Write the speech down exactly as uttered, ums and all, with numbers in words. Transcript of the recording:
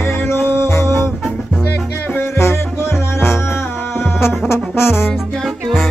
Sé que me recordarás. Cristian.